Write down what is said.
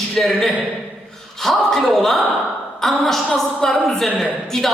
İlişkilerini, halk ile olan anlaşmazlıklarını düzenler.